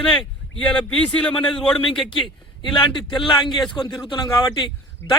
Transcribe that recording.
ఇవాళ బీసీలం అనేది రోడ్డు మీదకి ఎక్కి ఇలాంటి తెల్ల అంగి వేసుకొని తిరుగుతున్నాం కాబట్టి.